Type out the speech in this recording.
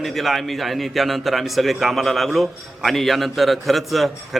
दिला आम्ही आणि त्यानंतर आम्ही सगळे कामाला लागलो आणि यानंतर खरंच.